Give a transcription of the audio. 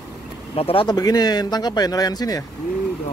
Rata-rata begini yang tangkap, Pak, ya, nelayan sini ya? Tidak.